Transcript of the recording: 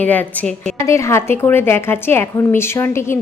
যাচ্ছে। তাদের হাতে করে দেখাচ্ছে এখন মিশ্রণটি কিন্তু।